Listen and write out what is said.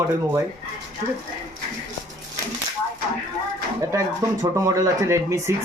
Model mobile, ঠিক আছে? এটা একদম ছোট মডেল আছে, রেডমি 6।